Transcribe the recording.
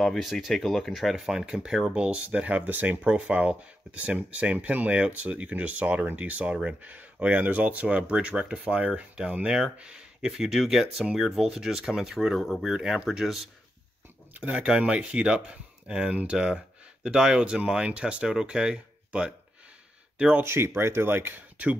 Obviously, take a look and try to find comparables that have the same profile with the same pin layout so that you can just solder and desolder in. Oh yeah, and there's also a bridge rectifier down there. If you do get some weird voltages coming through it or weird amperages, that guy might heat up, and the diodes in mine test out okay, but they're all cheap, right? They're like $2.